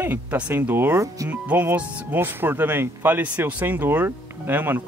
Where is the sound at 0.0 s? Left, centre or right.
Right.